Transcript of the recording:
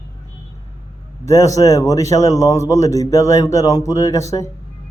দেশে বরিশালের লঞ্চ বলে ডুইবা যায় হুদা রংপুরের কাছে।